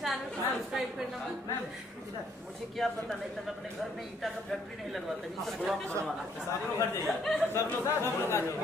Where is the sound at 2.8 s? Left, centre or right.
Centre.